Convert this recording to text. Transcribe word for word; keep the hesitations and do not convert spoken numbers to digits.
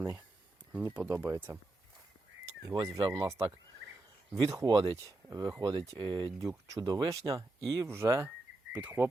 Мені подобається. І ось вже у нас так відходить, виходить е, дюк Чудовишня і вже підхоп.